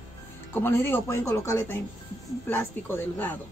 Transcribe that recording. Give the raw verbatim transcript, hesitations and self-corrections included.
Como les digo, pueden colocarle también un plástico delgado.